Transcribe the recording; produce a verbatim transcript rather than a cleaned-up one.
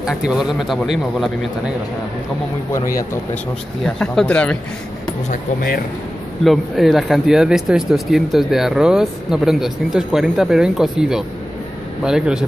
Activador del metabolismo con la pimienta negra, o sea, un combo muy bueno y a topes, hostias. Vamos, Otra vez. Vamos a comer. Lo, eh, la cantidad de esto es doscientos de arroz, no, perdón, doscientos cuarenta, pero en cocido. Vale, que lo